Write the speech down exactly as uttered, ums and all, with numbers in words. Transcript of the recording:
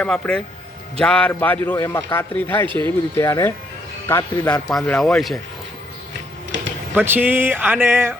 આપણે જાર, બાજરો એમાં કાતરી થાય છે એવી રીતે આને કાતરીદાર પાંદડા હોય છે. પછી આને.